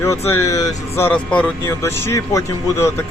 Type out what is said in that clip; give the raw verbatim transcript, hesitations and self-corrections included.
І оце зараз пару днів дощі, потім буде.